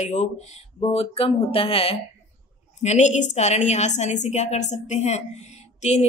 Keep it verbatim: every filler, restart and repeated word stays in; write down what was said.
योग बहुत कम होता है, यानी इस कारण ये आसानी से क्या कर सकते हैं, तीन।